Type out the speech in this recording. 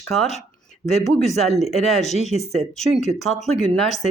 Çıkar ve bu güzel enerjiyi hisset. Çünkü tatlı günler